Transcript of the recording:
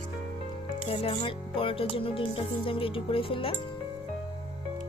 তাহলে আমার পরোটার জন্য ডিমটা কিন্তু আমি রেডি করে ফেললাম।